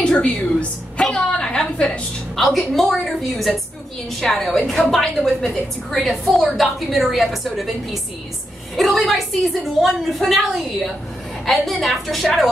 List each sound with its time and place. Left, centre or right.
0.0 s a woman's voice: centre
1.1 s a sound: centre
2.3 s a woman's voice: centre